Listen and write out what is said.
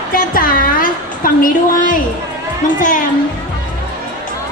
แจมจ๋า ฝั่งนี้ด้วย น้องแจม